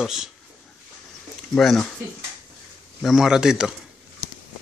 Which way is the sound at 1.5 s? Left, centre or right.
Centre.